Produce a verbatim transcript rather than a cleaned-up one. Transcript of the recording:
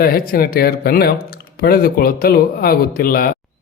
ಹೆಚ್ಚಿನ T R ಪಿಯನ್ನು ಪಡೆದುಕೊಳ್ಳುತ್ತಲೂ ಆಗುತ್ತಿಲ್ಲ.